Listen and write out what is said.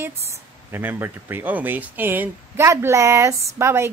Remember to pray always and God bless. Bye-bye.